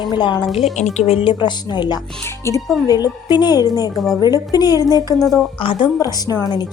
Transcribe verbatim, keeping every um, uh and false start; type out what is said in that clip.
ടൈമിലാണെങ്കിൽ എനിക്ക് വലിയ പ്രശ്നമില്ല. ഇതിപ്പം വെളുപ്പിനെ എഴുന്നേൽക്കുമ്പോൾ, വെളുപ്പിനെ എഴുന്നേൽക്കുന്നതോ അതും പ്രശ്നമാണ് എനിക്ക്.